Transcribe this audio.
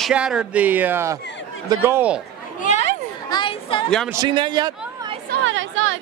Shattered the goal. What? I said. You haven't seen that yet? Oh, I saw it. I saw it.